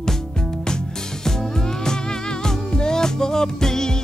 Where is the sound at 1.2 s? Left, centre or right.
Centre.